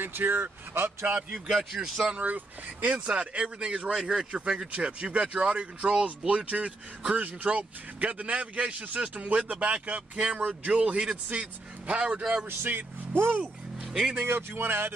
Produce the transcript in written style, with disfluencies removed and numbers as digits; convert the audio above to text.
Interior. Up top, you've got your sunroof. Inside, everything is right here at your fingertips. You've got your audio controls, Bluetooth, cruise control. Got the navigation system with the backup camera, dual heated seats, power driver's seat. Woo! Anything else you want to add to